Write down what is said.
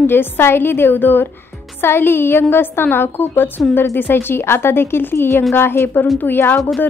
म्हणजे सायली देवधर. सायली यंग असताना खूपच सुंदर दिसायची. आता देखील ती यंग आहे, परंतु या अगोदर.